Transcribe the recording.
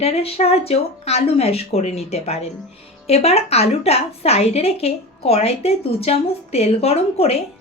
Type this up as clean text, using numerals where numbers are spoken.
সাহায্যেও আলু ম্যাশ করে নিতে পারেন। এবার আলুটা সাইডে রেখে কড়াইতে 2 চামচ তেল গরম করে।